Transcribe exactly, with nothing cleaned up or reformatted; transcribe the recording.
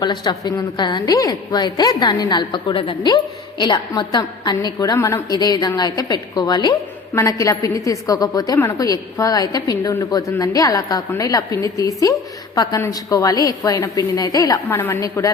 Stuffing ఉంది కదండి, ఎక్కువ అయితే దాన్ని నలపకూడదండి. ఇలా మొత్తం అన్ని కూడా మనం ఇదే విధంగా అయితే పెట్టుకోవాలి. మనకి ఇలా పిండి తీసుకోకపోతే మనకు ఎక్కువగా అయితే పిండి ఉండిపోతుందండి. అలా కాకుండా ఇలా పిండి తీసి పక్కన ఉంచుకోవాలి. ఎక్కువైన పిండిని అయితే ఇలా మనం అన్ని కూడా.